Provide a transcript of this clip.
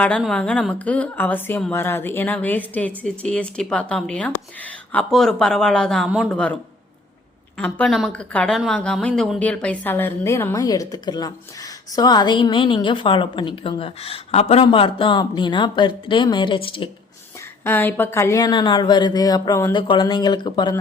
கடன் வாங்க நமக்கு அவசியம் வராது. ஏன்னா வேஸ்டேஜ் ஜிஎஸ்டி பார்த்தோம் அப்படின்னா அப்போது ஒரு பரவாயில்லாத அமௌண்ட் வரும். அப்போ நமக்கு கடன் வாங்காமல் இந்த உண்டியல் பைசாலேருந்தே நம்ம எடுத்துக்கிடலாம். ஸோ அதையுமே நீங்கள் ஃபாலோ பண்ணிக்கோங்க. அப்புறம் பார்த்தோம் அப்படின்னா பர்த்டே, மேரேஜ் டே. இப்போ கல்யாண நாள் வருது, அப்புறம் வந்து குழந்தைங்களுக்கு பிறந்த